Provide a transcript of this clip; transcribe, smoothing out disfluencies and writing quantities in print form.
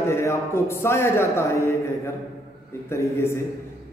हैं, आपको उकसाया जाता है ये कहकर एक तरीके से।